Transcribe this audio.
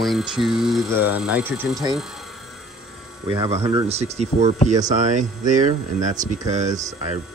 Going to the nitrogen tank, we have 164 psi there, and that's because I